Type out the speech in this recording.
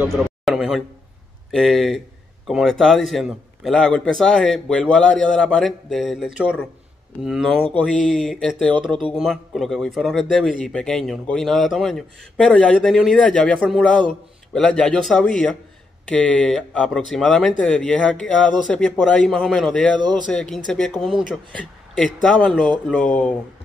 Bueno, mejor. Como le estaba diciendo, ¿verdad? Hago el pesaje, vuelvo al área de la pared del chorro. No cogí este otro tuco más, lo que cogí fueron Red Devil y pequeño, no cogí nada de tamaño. Pero ya yo tenía una idea, ya había formulado, ¿verdad? Ya yo sabía que aproximadamente de 10 a 12 pies por ahí más o menos, 10 a 12, 15 pies como mucho, estaban los